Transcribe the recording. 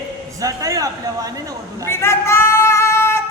जटायू आपल्या वाणीनं ओरडू लागला. विनता.